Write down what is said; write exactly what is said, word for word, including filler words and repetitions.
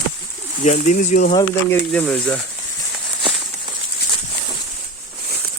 Geldiğimiz yolu harbiden geri gidemiyoruz ha.